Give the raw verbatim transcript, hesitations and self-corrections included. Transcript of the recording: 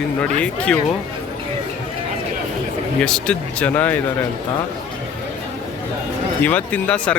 ನೋಡಿ ಕ್ಯೂ ಎಷ್ಟು ಜನ ಇದ್ದಾರೆ ಅಂತ. ಇವತ್ತಿಂದ.